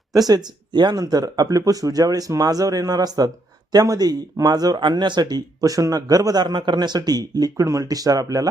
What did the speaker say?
तसेच यानंतर आपले पशु ज्यावेळेस माजावर येणार असतात, त्यामध्येही माजावर आणण्यासाठी, पशूंना गर्भधारणा करण्यासाठी लिक्विड मल्टीस्टार आपल्याला.